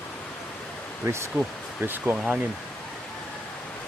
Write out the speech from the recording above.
Presko, presko ang hangin.